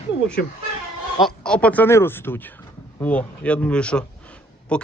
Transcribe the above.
Ну, в общем, а пацани ростуть. О, я думаю, що.